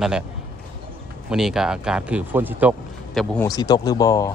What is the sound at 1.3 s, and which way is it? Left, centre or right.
Speech, centre.